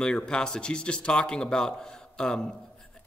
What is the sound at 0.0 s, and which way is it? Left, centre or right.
A man's voice, centre.